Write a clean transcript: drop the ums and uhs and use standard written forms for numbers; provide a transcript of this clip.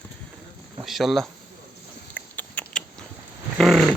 Maşallah.